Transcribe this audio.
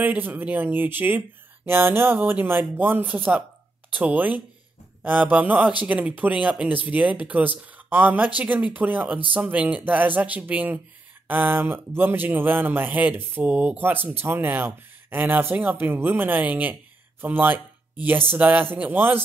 Very different video on YouTube. Now, I know I've already made one Flipflap toy, but I'm not actually going to be putting up in this video because I'm actually going to be putting up on something that has actually been rummaging around in my head for quite some time now. And I think I've been ruminating it from like yesterday, I think it was.